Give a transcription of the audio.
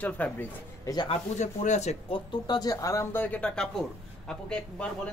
Fabrics. এই যে আপু যে পরে আছে, কতটা যে আরামদায়ক এটা কাপড়, আপুকে একবার বলেন।